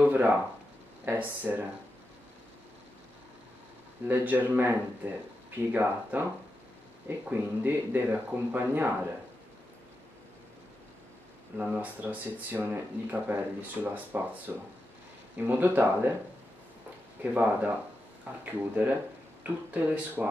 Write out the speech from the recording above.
Dovrà essere leggermente piegata e quindi deve accompagnare la nostra sezione di capelli sulla spazzola in modo tale che vada a chiudere tutte le squame.